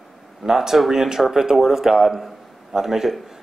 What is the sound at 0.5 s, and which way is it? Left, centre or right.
Speech, centre.